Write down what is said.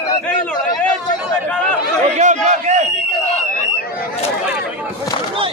এই লড়াইয়ে জিতবে কারা? ওকে ওকে ওকে।